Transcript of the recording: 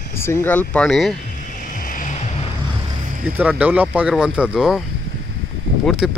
Single ಪಾಣಿ ಈ ಥರ ಡೆವಲಪ್ ಆಗಿರುವಂಥದ್ದು ಪೂರ್ತಿ.